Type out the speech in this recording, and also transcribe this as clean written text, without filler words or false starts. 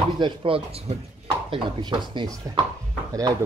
Vizes plac, hogy tegnap is ezt nézte, mert.